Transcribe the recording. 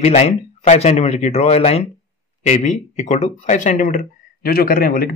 line 5 centimetre की, draw a line AB equal to 5 centimetre. जो जो कर रहे हैं वो लिख।